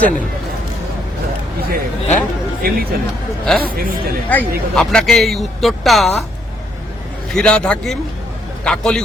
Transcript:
Channel? হ্যাঁ, হ্যাঁ? আপনাকে এই উত্তরটা ফিরহাদ হাকিম, কাকলি।